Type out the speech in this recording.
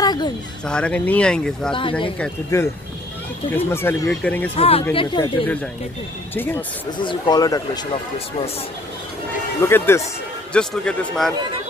सहारागंज नहीं आएंगे, रात को जाएंगे cathedral, Christmas celebrate करेंगे हजरतगंज में, कैथेड्रल जाएंगे, ठीक है। This is you call a decoration of Christmas. Look at this, just look at this man.